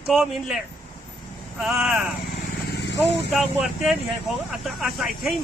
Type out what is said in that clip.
Kawm in leh, kou Dangmual te'n hiai khong a zai thei.